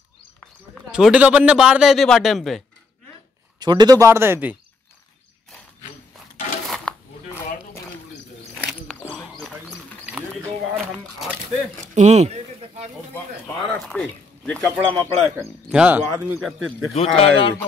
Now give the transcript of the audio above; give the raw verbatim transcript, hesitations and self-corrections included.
छोटी तो अपन ने बाहर दे दी बाटे पे, छोटी तो बाहर दे दी। एक दो बार हम आते हम्म बाहर आते ये कपड़ा मपड़ा है, हाँ। तो आदमी कहते दिखा रहे।